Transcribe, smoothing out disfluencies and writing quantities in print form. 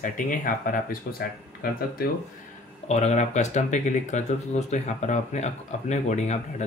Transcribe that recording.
Setting है, यहाँ पर आप इसको सेट कर सकते हो। और अगर आप कस्टम पे क्लिक करते हो तो दोस्तों यहाँ पर आप अपने अकॉर्डिंग आप डाटा।